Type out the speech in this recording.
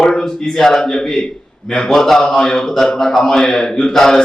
నుంచి తీసేయాలని చెప్పి మేము కోరుతా ఉన్నాం. యువత తరఫున ఖమ్మం యూత్ కాంగ్రెస్.